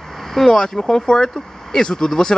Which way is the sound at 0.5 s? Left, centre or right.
Left.